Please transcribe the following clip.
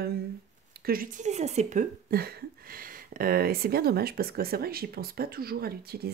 Que j'utilise assez peu. Et c'est bien dommage parce que c'est vrai que j'y pense pas toujours à l'utiliser.